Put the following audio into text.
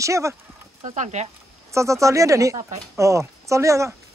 Txoj liab nram ni. Txoj liab.